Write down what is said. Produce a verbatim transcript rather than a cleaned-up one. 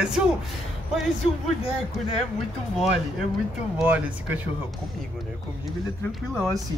Parece um, parece um boneco, né? É muito mole, é muito mole esse cachorrão. Comigo, né? Comigo ele é tranquilão assim.